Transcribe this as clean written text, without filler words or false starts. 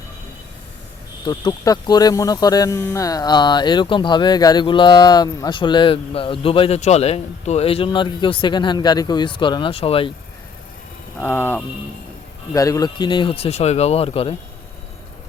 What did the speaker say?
তো টুকটাক করে মনে করেন এরকমভাবে গাড়িগুলা আসলে দুবাইতে চলে। তো এই জন্য আর কি কেউ সেকেন্ড হ্যান্ড গাড়ি কেউ ইউজ করে না, সবাই গাড়িগুলো কিনেই হচ্ছে সবাই ব্যবহার করে।